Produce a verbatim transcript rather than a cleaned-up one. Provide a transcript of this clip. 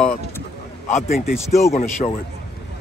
Uh, I think they still gonna show it.